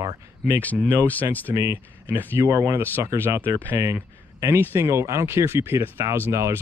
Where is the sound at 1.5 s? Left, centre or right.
Right.